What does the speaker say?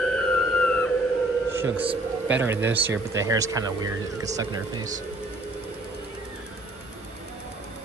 She looks better this year, but the hair's kind of weird. It gets stuck in her face.